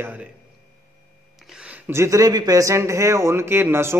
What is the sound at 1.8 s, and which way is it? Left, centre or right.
A man's voice, right.